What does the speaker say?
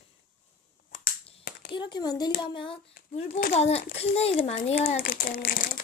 이렇게 만들려면 물보다는 클레이를 많이 넣어야 하기 때문에.